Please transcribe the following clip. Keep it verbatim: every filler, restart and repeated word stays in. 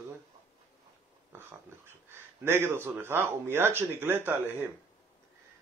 אחת, אני חושב. נגד רצונך, ומיד שנגלית עליהם.